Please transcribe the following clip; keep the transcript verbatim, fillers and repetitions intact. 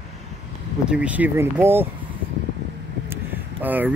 With the receiver and the ball. Uh,